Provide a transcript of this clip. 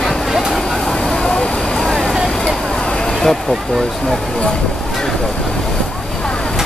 That poor boy is not one.